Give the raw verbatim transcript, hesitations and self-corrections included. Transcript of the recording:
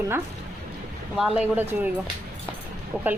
వాళ్ళవి కూడా చూడు, ఇగో ఒకరికి.